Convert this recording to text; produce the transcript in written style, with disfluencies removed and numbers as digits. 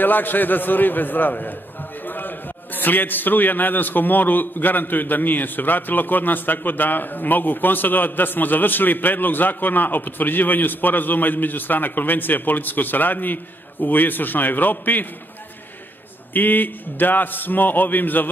Lakše je da su ribe zdrave. Slijed struja na Jadranskom moru garantuju da nije se vratilo kod nas, tako da mogu konstatovati da smo završili predlog zakona o potvrđivanju sporazuma između strana Konvencije o policijskoj saradnji u jugoistočnoj Evropi i da smo ovim završili.